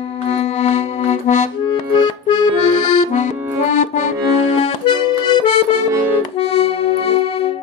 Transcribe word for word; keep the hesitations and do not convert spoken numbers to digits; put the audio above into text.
(no speech)